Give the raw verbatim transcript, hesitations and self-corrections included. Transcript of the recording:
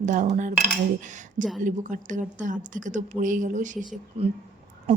ধারণার বাইরে। যা লেবু কাটতে কাটতে হাত থেকে তো পড়েই গেল। শেষে।